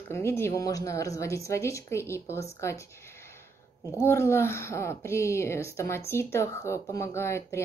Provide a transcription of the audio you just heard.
Виде его можно разводить с водичкой и полоскать горло, при стоматитах помогает, при